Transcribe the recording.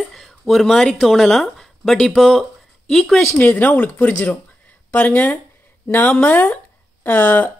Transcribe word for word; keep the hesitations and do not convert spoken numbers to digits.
ஒரு மாதிரி தோணலாம். பட் இப்போது ஈக்குவேஷன் எழுதினா உங்களுக்கு புரிஞ்சிடும். பாருங்கள், நாம்.